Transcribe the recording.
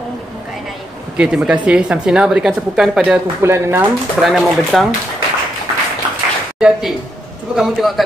Di permukaan air. Okey, terima kasih Samsina. Berikan tepukan pada kumpulan 6 kerana membentang. Jati. Cuba kamu tengok kat